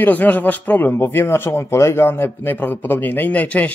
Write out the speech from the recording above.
I rozwiążę wasz problem, bo wiem, na czym on polega, najprawdopodobniej najczęściej.